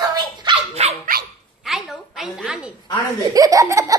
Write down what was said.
Hi, hi, hi. Hello, I'm Anand. Anand.